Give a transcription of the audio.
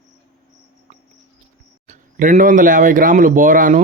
250 గ్రాములు బోరాను.